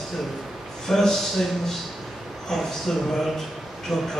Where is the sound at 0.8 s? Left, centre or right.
Centre.